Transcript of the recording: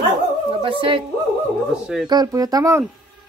Nga basit. Basit. Kal, puyo tamon.